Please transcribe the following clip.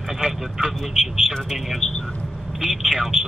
I've had the privilege of serving as the lead counsel.